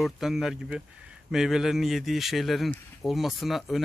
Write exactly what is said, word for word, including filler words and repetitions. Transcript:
Böğürtlenler gibi meyvelerini yediği şeylerin olmasına önem.